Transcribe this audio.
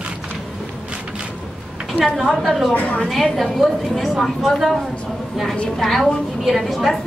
إحنا النهارده اللي وقعناه ده جزء من محفظة يعني تعاون كبيرة، مش بس.